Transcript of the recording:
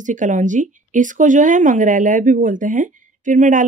कलौंजी, इसको जो है मंगरेला भी बोलते हैं। फिर मैं डाला।